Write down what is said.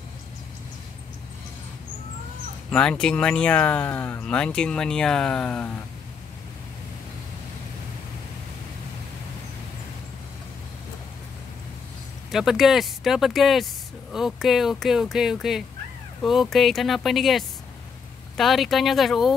Mancing mania, mancing mania. Dapat guys, dapat guys. Oke, oke, oke, oke. Oke, ikan apa ini guys? Tarikannya guys.